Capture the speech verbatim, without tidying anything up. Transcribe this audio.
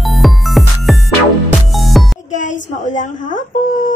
Hi guys, maulang hapon!